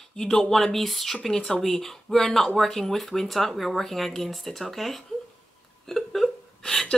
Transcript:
You don't want to be stripping it away. We are not working with winter, we are working against it, okay?